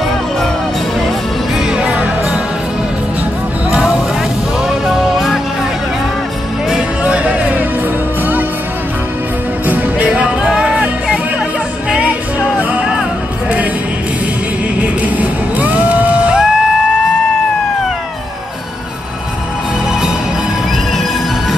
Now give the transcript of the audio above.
Ojos me estudiaba. Ahora solo a callar tengo derecho. Del amor que en sueños me hizo tan feliz.